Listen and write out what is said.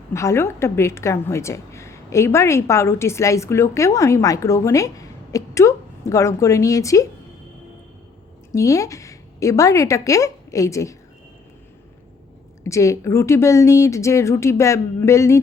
ভালো একটা ব্রেড ক্রাম হয়ে যায়। এইবার এই পাউরুটি স্লাইসগুলোকেও আমি মাইক্রোওভেনে একটু গরম করে নিয়েছি। নিয়ে এবার এটাকে এই যে রুটি বেলনির যে রুটি বেলনি।